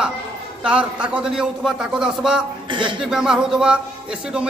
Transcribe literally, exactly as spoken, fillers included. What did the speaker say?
ତାର ତାକତ ନି ହଉଥିବା, ତାକତ ଆସବା, ଗ୍ୟାଷ୍ଟ୍ରିକ୍ ବେମାର ହଉଥିବା, ଏସିଡ୍।